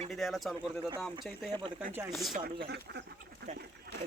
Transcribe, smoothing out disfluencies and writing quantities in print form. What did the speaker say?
अंडी द्यायला चालू करतात. आता आमच्या इथे ह्या बदकांची अंडी चालू झाली काय.